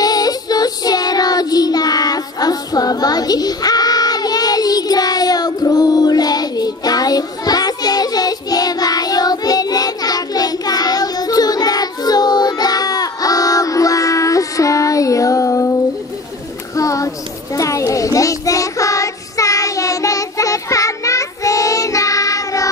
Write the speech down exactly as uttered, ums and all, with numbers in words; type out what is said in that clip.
Chrystus się rodzi, nas oswobodzi. Anieli grają, króle witają, pasterze śpiewają, bydlęta klękają, cuda, cuda ogłaszają. Choć wstaje nece, choć wstaje nece, Panna Syna.